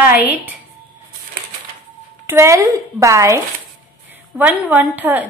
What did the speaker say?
Divide 12 by 1 1.